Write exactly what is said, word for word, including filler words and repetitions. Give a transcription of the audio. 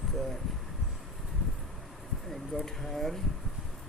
I got her.